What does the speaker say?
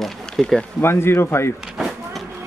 ठीक है। 105।